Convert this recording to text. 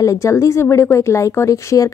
जल्दी से वीडियो को एक लाइक और एक शेयर।